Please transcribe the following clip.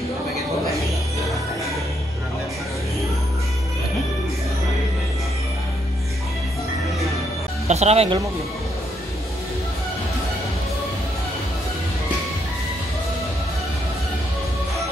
Terserah angle-mu piye.